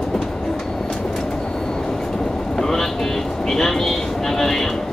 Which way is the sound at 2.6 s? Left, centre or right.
Centre.